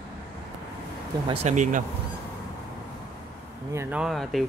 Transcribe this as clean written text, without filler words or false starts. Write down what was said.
Chứ không phải xe miên đâu. Nó tiêu.